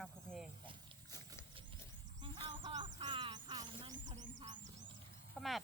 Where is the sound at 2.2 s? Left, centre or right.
Centre.